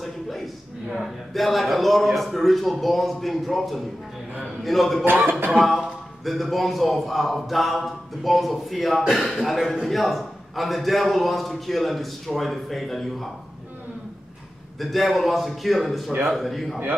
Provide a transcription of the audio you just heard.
Taking place. There are like a lot of spiritual bombs being dropped on you. Amen. You know, the bombs of drought, the bombs of doubt, the bombs of fear, and everything else. And the devil wants to kill and destroy the faith that you have. The devil wants to kill and destroy the faith that you have.